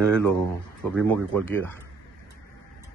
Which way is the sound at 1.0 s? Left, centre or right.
Centre.